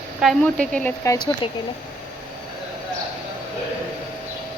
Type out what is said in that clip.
काय मोठे केलेत, काय छोटे केले.